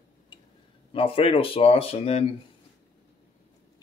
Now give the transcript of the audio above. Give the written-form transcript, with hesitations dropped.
An Alfredo sauce, and then